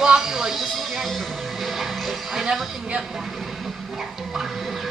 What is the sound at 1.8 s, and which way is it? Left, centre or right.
Music, centre.